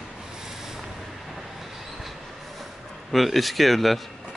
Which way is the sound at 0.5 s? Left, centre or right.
Centre.